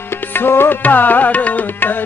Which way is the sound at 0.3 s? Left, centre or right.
Left.